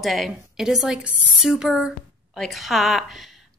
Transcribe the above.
Day. It is like super like hot.